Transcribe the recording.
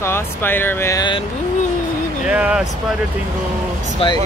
Saw Spider-Man. Woo! Yeah, Spider Dingo.